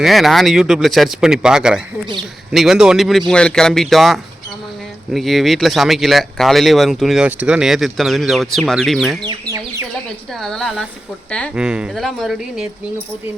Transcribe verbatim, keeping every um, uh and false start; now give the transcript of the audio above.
நான் யூடியூப்பில் சர்ச் பண்ணி பார்க்குறேன். இன்றைக்கி வந்து ஒண்டிமுனி பூங்காயில் கிளம்பிட்டோம். ஆமாங்க. இன்றைக்கி வீட்டில் சமைக்கல, காலையிலே வரும் துணி துவைச்சிட்டுக்கிறேன். நேற்று இத்தனை துணி துவைச்சு மறுபடியும் நேற்று நைட் எல்லாம் வச்சுட்டு அதெல்லாம் அலாசி போட்டேன். ம். இதெல்லாம் மறுபடியும் நேற்று நீங்கள் போட்டு.